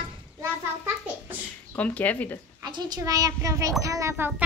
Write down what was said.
Lavar o tapete. Como que é, vida? A gente vai aproveitar lavar o tapete.